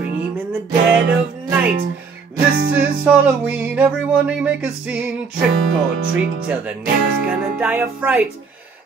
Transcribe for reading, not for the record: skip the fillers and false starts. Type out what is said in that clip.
Scream in the dead of night. This is Halloween, everyone make a scene. Trick or treat till the neighbor's gonna die of fright.